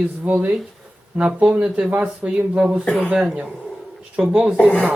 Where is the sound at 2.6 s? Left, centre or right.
Centre.